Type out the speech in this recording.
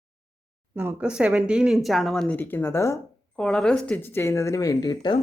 നമുക്ക് 17 ഇഞ്ചാണ് വന്നിരിക്കുന്നത്. കോളർ സ്റ്റിച്ച് ചെയ്യുന്നതിന് വേണ്ടിയിട്ട്.